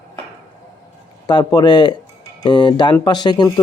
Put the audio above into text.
তারপরে ডান পাশে কিন্তু।